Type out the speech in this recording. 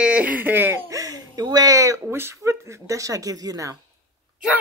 Wait, which fruit does I give you now?